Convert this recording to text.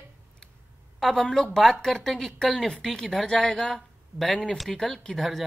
अब हम लोग बात करते हैं कि कल निफ्टी किधर जाएगा, बैंक निफ्टी कल किधर जाएगा।